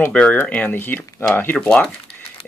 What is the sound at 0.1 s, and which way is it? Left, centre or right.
Speech, centre.